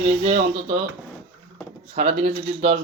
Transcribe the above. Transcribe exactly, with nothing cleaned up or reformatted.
যে অন্তত সারাদিনে যদি দশ।